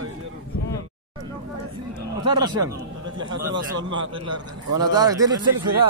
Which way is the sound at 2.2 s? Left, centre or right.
Centre.